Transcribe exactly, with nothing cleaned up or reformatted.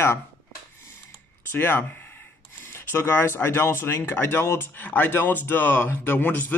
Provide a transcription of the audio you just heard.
So yeah. So guys, I download something. I download I download the the Windows.